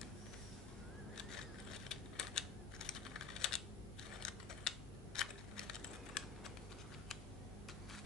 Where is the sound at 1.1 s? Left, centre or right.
Left.